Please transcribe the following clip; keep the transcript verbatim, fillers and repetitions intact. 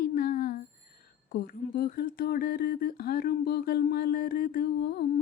மைனா. குறும்புகள் தொடருது அரும்புகள் மலருது ஓ.